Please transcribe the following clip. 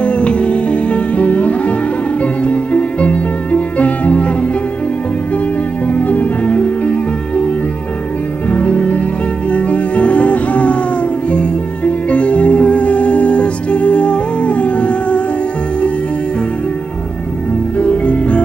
(no speech)